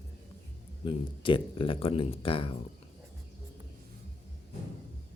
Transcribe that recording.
17 และก็ 19